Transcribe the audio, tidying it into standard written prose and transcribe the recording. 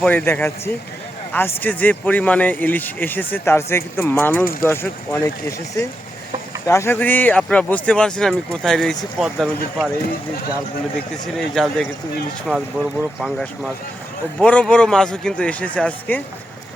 পরে দেখাচ্ছি। আজকে যে পরিমাণে ইলিশ এসেছে তার চেয়ে কিন্তু মানুষ দর্শক অনেক এসেছে। তো আশা করি আপনারা বুঝতে পারছেন আমি কোথায় রয়েছি, পদ্মা নদীর পাড়ে। এই যে জালগুলো দেখতেছেন, এই জাল দিয়ে কিন্তু ইলিশ মাছ, বড় বড় পাঙ্গাস মাছ ও বড় বড় মাছও কিন্তু এসেছে আজকে।